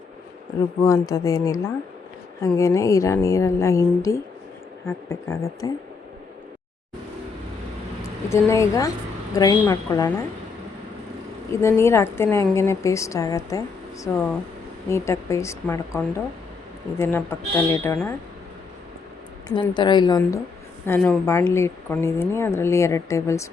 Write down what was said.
ರುಬ್ಬುವಂಥದ್ದೇನಿಲ್ಲ, ಹಾಗೇ ಇರೋ ನೀರೆಲ್ಲ ಹಿಂಡಿ ಹಾಕಬೇಕಾಗತ್ತೆ. ಇದನ್ನು ಈಗ ಗ್ರೈಂಡ್ ಮಾಡ್ಕೊಳ್ಳೋಣ. ಇದು ನೀರು ಹಾಕ್ತೇನೆ ಹಾಗೇ ಪೇಸ್ಟ್ ಆಗತ್ತೆ. ಸೊ ನೀಟಾಗಿ ಪೇಸ್ಟ್ ಮಾಡಿಕೊಂಡು ಇದನ್ನು ಪಕ್ಕದಲ್ಲಿಡೋಣ. ನಂತರ ಇಲ್ಲೊಂದು ನಾನು ಬಾಣಲಿ ಇಟ್ಕೊಂಡಿದ್ದೀನಿ. ಅದರಲ್ಲಿ 2 ಟೇಬಲ್.